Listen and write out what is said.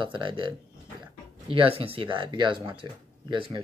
Stuff that I did. Yeah. You guys can see that if you guys want to. You guys can go.